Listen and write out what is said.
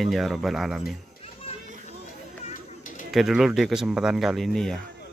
Ya rabbal alamin. Oke dulur, di kesempatan kali ini ya,